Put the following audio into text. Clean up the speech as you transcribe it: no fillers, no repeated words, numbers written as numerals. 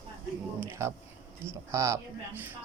ครับ สภาพ